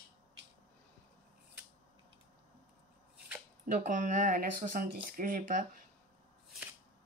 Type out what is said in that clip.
Donc on a la 70 que j'ai pas.